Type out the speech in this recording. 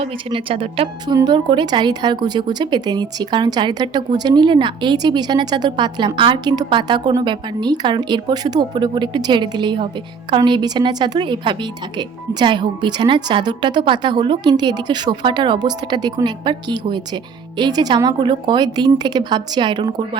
বিছানার চাদরটা সুন্দর করে চারিধার গুজে গুজে পেতে নিচ্ছি, কারণ চারিধারটা গুজে নিলে না এই যে বিছানার চাদর পাতলাম আর কিন্তু পাতা কোনো ব্যাপার নেই, কারণ এরপর শুধু ওপরে ওপরে একটু ঝেড়ে দিলেই হবে, কারণ এই বিছানার চাদর এভাবেই থাকে। যাই হোক, বিছানার চাদরটা তো পাতা হলো, কিন্তু এদিকে সোফাটার অবস্থাটা দেখুন একবার কি হয়েছে। এই যে জামাগুলো কয়েকদিন থেকে ভাবছি আয়রন করবো।